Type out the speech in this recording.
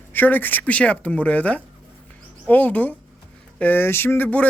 Şöyle küçük bir şey yaptım buraya da. Oldu. Şimdi buraya